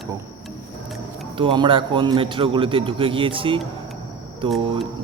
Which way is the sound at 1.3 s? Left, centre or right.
Centre.